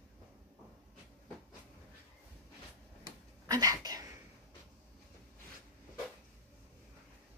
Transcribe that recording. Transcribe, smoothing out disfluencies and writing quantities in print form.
I'm back.